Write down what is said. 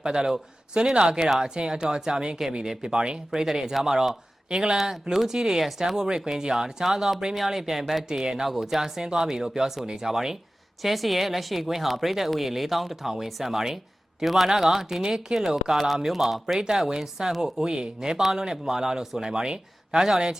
ပတ်သက်လို့ဆွေးနွေးလာခဲ့တာအချိန်အတော်ကြာမြင့်ခဲ့ပြီလည်းဖြစ်ပါတယ်။ပရိသတ်တွေအကြားမှာတော့အင်္ဂလန်ဘလူးကြီးတွေရဲ့ Stamford Bridge ကွင်းကြီးဟာတခြားသော Premier League ပြိုင်ဘက်တွေရဲ့နောက်ကိုကျဆင်းသွားပြီလို့ပြောဆိုနေကြပါတယ်။ Chelsea ရဲ့လက်ရှိကွင်းဟာပရိသတ်ဦးရေ41,000ဝင်ဆန့်ပါတယ်။ဒီပမာဏကဒီနေ့ခေတ်လိုကာလမျိုးမှာပရိသတ်ဝင်ဆန့်မှုဦးရေနည်းပါးလွန်းတဲ့ပမာဏလို့ဆိုနိုင်ပါတယ်။ဒါကြောင့်လည်း